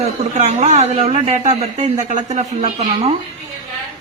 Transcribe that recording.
கொடுக்குறாங்களோ அதில் உள்ள டேட் ஆஃப் பர்த்தை இந்த களத்தில் ஃபில்லப் பண்ணணும்.